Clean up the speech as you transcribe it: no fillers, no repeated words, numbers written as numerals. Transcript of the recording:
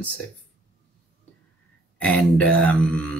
And